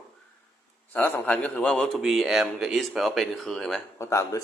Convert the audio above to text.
สาระสำคัญก็คือว่า verb to be am กับ is แปลว่าเป็นคือเห็นไหมก็ตามด้วย